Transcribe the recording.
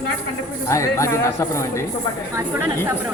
మాది నర్సాపురం అండి. మాది కూడా నర్సాపురం.